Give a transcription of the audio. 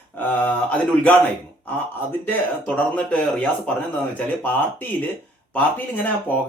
അതിന്റെ ഉദ്ഘാടനമായിരുന്നു. അതിന്റെ തുടർന്നിട്ട് റിയാസ് പറഞ്ഞെന്താണെന്ന് വെച്ചാൽ പാർട്ടിയിൽ ഇങ്ങനെ